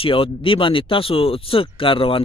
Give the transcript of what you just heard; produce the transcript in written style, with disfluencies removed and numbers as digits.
او دې باندې تاسو څه کار روان؟